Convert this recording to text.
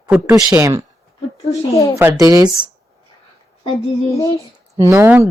Put to shame. Put to shame. For there is For there is no